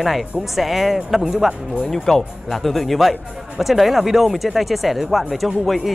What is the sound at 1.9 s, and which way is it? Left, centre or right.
Speech, centre.